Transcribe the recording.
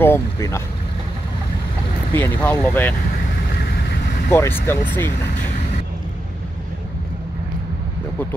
Kompina. Pieni Halloween koristelu siinäkin. Joku.